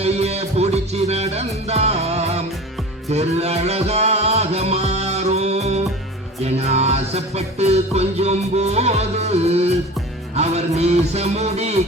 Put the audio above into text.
கைய புடிச்சு நடந்தாம் தெரு அழகாக மாறும் என ஆசைப்பட்டு கொஞ்சம் போது அவர் மீச முடி.